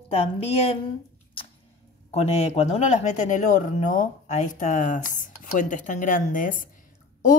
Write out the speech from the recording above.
También, cuando uno las mete en el horno, a estas fuentes tan grandes,